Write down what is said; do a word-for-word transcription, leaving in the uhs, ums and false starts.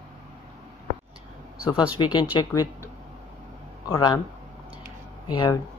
So first we can check with RAM. We have